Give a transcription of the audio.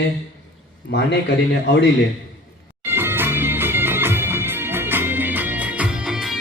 માને કરીને આવરી લે.